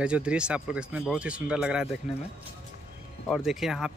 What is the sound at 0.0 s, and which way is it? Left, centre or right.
Speech, centre.